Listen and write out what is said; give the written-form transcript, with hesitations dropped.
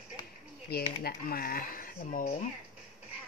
យើងដាក់មកល្មម។